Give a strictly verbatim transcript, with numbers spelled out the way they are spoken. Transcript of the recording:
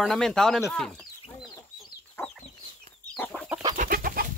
Ornamental, né, meu filho?